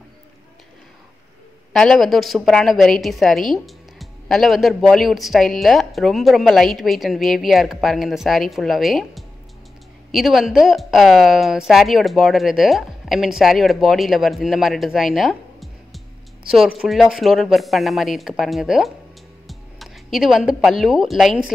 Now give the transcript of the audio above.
நல்லா வந்து ஒரு சூப்பரான வெரைட்டி சாரீ. நல்லா வந்து ஒரு பாலிவுட் ஸ்டைலில் ரொம்ப ரொம்ப light weight and வேவியாக இருக்குது பாருங்கள் இந்த சாரீ ஃபுல்லாகவே. இது வந்து சாரியோட பார்டர் இது. ஐ மீன் சாரியோட பாடியில் வருது இந்த மாதிரி டிசைனு. ஸோ ஒரு ஃபுல்லாக ஃப்ளோரல் ஒர்க் பண்ண மாதிரி இருக்குது பாருங்கள் இது. இது வந்து பல்லு லைன்ஸ்.